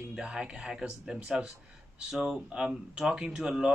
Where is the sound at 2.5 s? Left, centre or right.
Right.